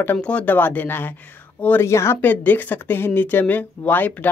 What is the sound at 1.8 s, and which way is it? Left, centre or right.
Speech, left.